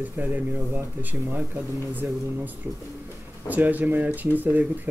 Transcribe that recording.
Firea minovată și Maica Dumnezeului nostru, ceea ce mai cinstită decât.